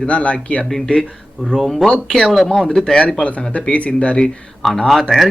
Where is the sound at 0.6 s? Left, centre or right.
Centre.